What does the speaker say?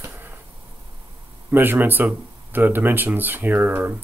Measurements of the dimensions here are